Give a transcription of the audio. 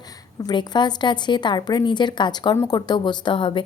Breakfast আছে, তারপরে নিজের কাজকর্ম করতেও বসতে হবে।